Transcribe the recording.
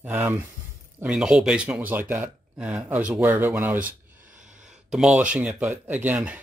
I mean, the whole basement was like that. I was aware of it when I was demolishing it, but again,